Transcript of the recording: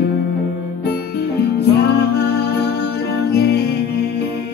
사랑해.